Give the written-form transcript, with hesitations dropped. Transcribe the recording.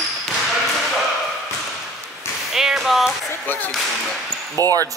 Air ball. Butt cheeks will melt. Boards.